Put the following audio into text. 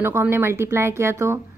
दोनों को हमने मल्टीप्लाई किया तो।